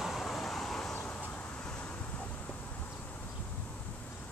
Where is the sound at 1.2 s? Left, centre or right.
Left.